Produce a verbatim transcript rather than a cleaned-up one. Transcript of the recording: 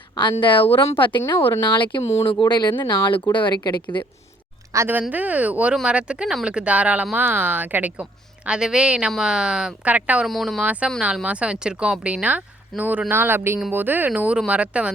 அந்த உரம் பார்த்திங்கன்னா ஒரு நாளைக்கு மூணு கூடையிலேருந்து நாலு கூடை வரைக்கும் கிடைக்குது. அது வந்து ஒரு மரத்துக்கு நம்மளுக்கு தாராளமாக கிடைக்கும். அதுவே நம்ம கரெக்டாக ஒரு மூணு மாதம் நாலு மாதம் வச்சுருக்கோம் அப்படின்னா நூறு நாள் அப்படிங்கும்போது நூறு மரத்தை வந்து.